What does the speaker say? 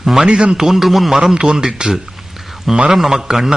மனிதன் தோன்றுமுன் மரம் தோன்றிற்று. மரம் நமக்கு அண்ணன்.